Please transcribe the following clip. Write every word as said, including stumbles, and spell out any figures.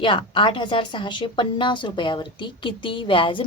या आठ हजार सहाशे पन्नास रुपयावरती किती व्याज?